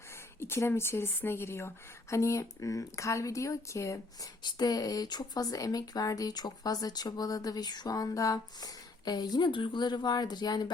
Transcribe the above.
İkilem içerisine giriyor. Hani kalbi diyor ki işte çok fazla emek verdi, çok fazla çabaladı ve şu anda yine duyguları vardır. Yani.